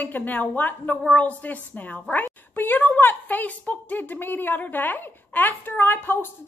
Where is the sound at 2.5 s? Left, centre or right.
Left.